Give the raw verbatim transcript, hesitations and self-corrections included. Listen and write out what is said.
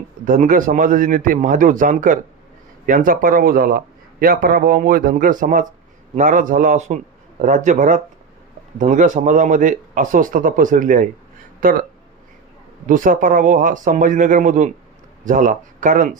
धनगर समाजाचे नेते महादेव जानकर यांचा पराभव झाला. या पराभवामुळे धनगर समाज नाराज झाला असून राज्यभरात धनगर समाजामध्ये अस्वस्थता पसरली आहे. तर दुसरा पराभव हा संभाजीनगरमधून झाला, कारण.